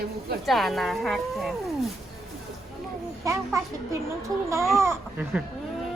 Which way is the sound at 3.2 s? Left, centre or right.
Centre.